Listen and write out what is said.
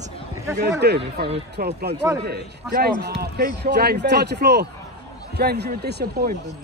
You're going to do him in front of 12 blokes on the pitch. James, keep trying. James, touch the floor. James, you're a disappointment.